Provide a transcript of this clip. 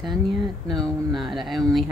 Done yet? No, I'm not. I only